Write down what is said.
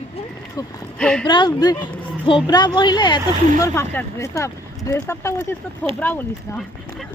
থোবরা থোবরা মহিলা এত সুন্দর ভাষা, ড্রেস আপটা বলছিস তো থোবরা বলিস না।